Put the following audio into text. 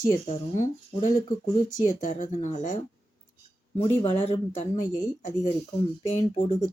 தரும். உடலுக்கு குளிர்ச்சியை தர்றதுனால முடி வளரும் தன்மையை அதிகரிக்கும். பேன், பொடுகு.